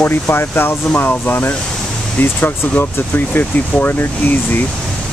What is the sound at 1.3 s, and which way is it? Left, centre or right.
Speech, left.